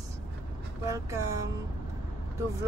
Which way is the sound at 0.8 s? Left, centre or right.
Centre.